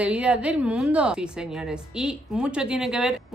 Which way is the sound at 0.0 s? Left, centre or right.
Centre.